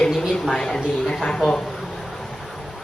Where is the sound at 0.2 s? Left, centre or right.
Centre.